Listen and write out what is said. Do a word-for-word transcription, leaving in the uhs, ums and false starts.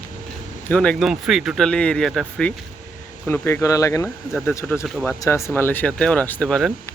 এখন একদম free, totally এরিয়াটা ফ্রি, কোনো পে করা লাগে না। যাদের ছোট ছোট বাচ্চা আছে মালয়েশিয়াতে, ওরা আসতে পারেন।